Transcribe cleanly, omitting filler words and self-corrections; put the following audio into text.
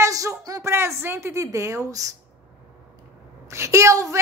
um presente de Deus. E eu